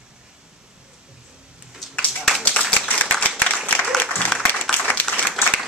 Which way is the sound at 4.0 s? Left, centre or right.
Left.